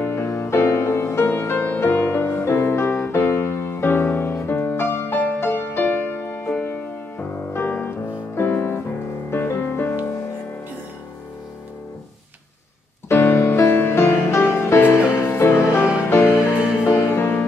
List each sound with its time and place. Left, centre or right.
0.0 s music: left
13.1 s music: left